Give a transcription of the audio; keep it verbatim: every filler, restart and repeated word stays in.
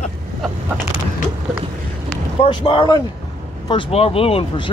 First marlin? First bar blue one for sure.